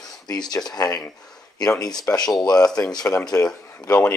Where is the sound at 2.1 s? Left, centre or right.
Left.